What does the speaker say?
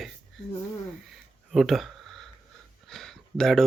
ઉઠો. દાડો.